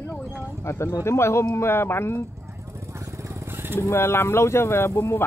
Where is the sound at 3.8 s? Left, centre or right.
Left.